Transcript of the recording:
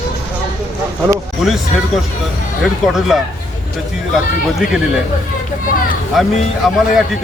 Hello. Police हेडक्वार्टरला त्याची रात्री बदली केलेली आहे. आम्हाला या ठिकाणी.